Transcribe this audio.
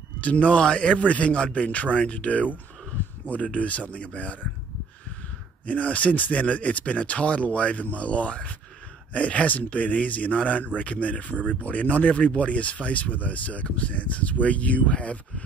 Deny everything I'd been trained to do, or to do something about it. You know, since then, it's been a tidal wave in my life. It hasn't been easy, and I don't recommend it for everybody. And not everybody is faced with those circumstances where you have